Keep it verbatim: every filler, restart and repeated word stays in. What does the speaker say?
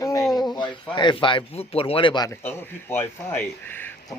ปอยฝ้าย ให้ฝ่ายปวดหัวเลยบาดนี่ เออพี่ปอยฝ้าย